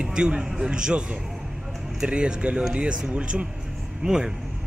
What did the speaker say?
يديو الجزر. الدريات قالوا لي، سولتهم. المهم.